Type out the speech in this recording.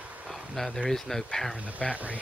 Oh, no, there is no power in the battery.